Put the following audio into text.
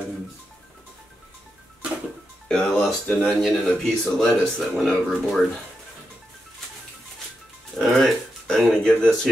I lost an onion and a piece of lettuce that went overboard. Alright, I'm going to give this